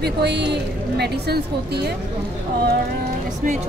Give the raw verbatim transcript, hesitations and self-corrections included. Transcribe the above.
भी कोई मेडिसिन होती है और इसमें।